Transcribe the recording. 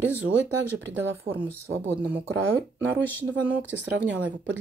Фрезой также придала форму свободному краю нарощенного ногтя, сравняла его по